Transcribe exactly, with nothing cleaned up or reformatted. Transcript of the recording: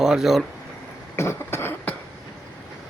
আবার যখন।